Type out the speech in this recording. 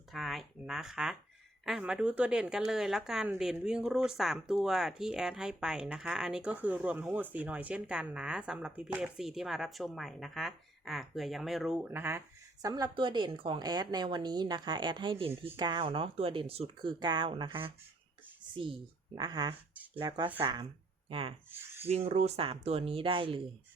ท้ายนะคะ อ่ะมาดูตัวเด่นกันเลยแล้วกันเด่นวิ่งรูด 3 ตัวที่แอดให้ไปนะคะ อันนี้ก็คือรวมทั้งหมด4หน่วยเช่นกันนะสำหรับ PPFC ที่มารับชมใหม่นะคะอ่ะเผื่อยังไม่รู้นะคะสำหรับตัวเด่นของแอดในวันนี้นะคะแอดให้เด่นที่ 9 เนาะตัวเด่นสุดคือ 9 นะคะ 4 นะคะ แล้วก็3วิ่งรูด 3 ตัวนี้ได้เลย